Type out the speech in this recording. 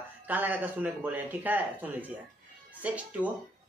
कान लगा कर सुनने को बोले हैं, ठीक है, सुन लीजिए। 62।